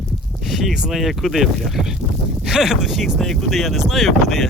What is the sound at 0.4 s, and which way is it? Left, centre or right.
Speech, centre.